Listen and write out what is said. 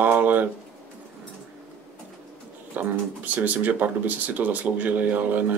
Ale tam si myslím, že Pardubice si to zasloužili, ale ne.